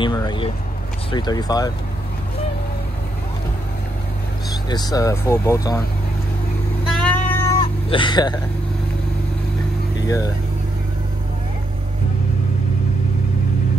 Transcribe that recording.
Beamer right here. It's 335. It's full bolt on. Yeah.